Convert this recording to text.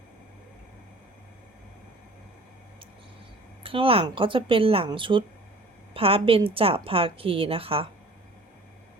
ข้างหลังก็จะเป็นหลังชุด พระเบญจภาคีนะคะ